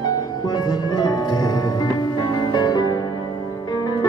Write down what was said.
Guarda el norte.